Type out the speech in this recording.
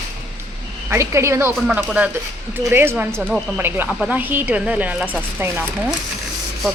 அடிக்கடி வந்து ஓப்பன் பண்ணக்கூடாது. 2 டேஸ் ஒன்ஸ் வந்து ஓப்பன் பண்ணிக்கலாம். அப்போ தான் ஹீட் வந்து அதில் நல்லா சஸ்டைன் ஆகும். இப்போ.